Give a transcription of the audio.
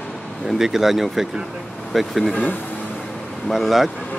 Ndékki laa ñëw fekk fi nit ñi, ma laaj.